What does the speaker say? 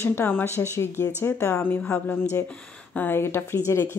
আমার শেষ হয়ে গিয়েছে, তা আমি ভাবলাম যে এটা ফ্রিজে রেখে।